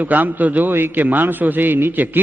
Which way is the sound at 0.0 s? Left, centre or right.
Right.